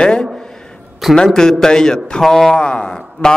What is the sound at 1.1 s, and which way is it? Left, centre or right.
A man's voice, centre.